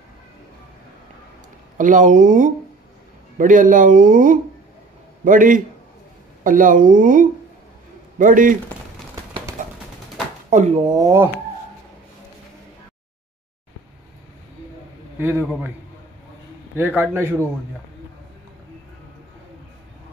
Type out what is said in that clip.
अल्लाह बड़ी, अल्लाह बड़ी, अल्लाह बड़ी, अल्लाह। ये देखो भाई, ये काटना शुरू हो गया।